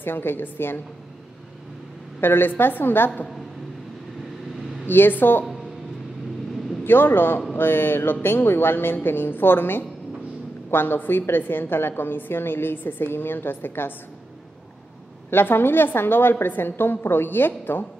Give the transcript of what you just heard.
Que ellos tienen. Pero les paso un dato, y eso yo lo tengo igualmente en informe cuando fui presidenta de la comisión y le hice seguimiento a este caso. La familia Sandoval presentó un proyecto.